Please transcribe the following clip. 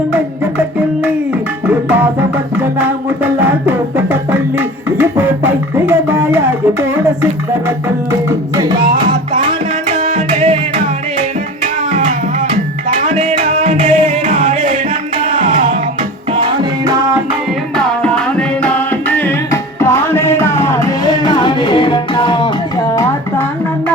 நெஞ்சத்தை கிள்ளி, பாசம் வச்ச நான் முதல்ல தூக்கத்தை தள்ளி, இப்போ பைத்தியமாயாகி போன சிந்தர கல்லி. தானே நானே நானே நன்னா, தானே நானே நானே நன்னா, தானே நானே நானே நானே, தானே நானே நானே நன்னா. தானே.